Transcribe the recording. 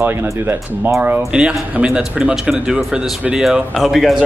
Probably gonna do that tomorrow. And yeah, I mean, that's pretty much gonna do it for this video. I hope you guys